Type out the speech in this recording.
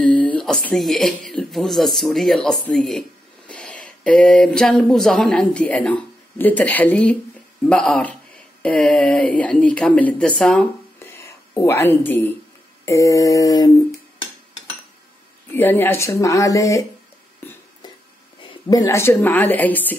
الأصلية، البوظة السورية الأصلية. مشان البوظة هون عندي أنا لتر حليب بقر، يعني كامل الدسم، وعندي يعني 10 معالق، بين 10 معالق هي.